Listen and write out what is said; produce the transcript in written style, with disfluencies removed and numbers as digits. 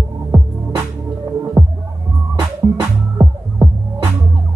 (no speech)